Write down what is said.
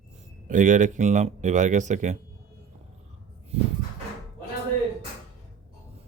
এই গাড়িটা কিনলাম এই ভাইয়ের কাছ থেকে।